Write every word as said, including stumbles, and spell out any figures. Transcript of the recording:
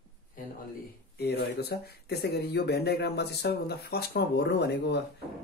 And only A रहेको छ। त्यसै गरी यो भेन डायग्राममा चाहिँ सबैभन्दा फर्स्टमा भर्नु भनेको।